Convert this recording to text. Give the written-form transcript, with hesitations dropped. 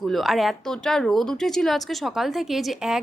আর এতটা রোদ উঠেছিল আজকে সকাল থেকে যে এক।